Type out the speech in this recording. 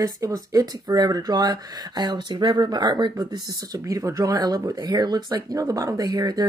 It took forever to draw. I always take forever with my artwork, but this is such a beautiful drawing. I love what the hair looks like. You know, the bottom of the hair,